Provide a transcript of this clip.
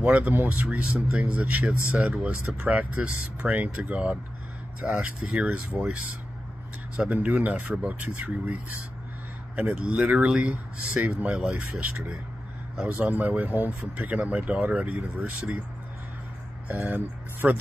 One of the most recent things that she had said was to practice praying to God, to ask to hear his voice. So I've been doing that for about 2-3 weeks, and it literally saved my life yesterday. I was on my way home from picking up my daughter at a university, and for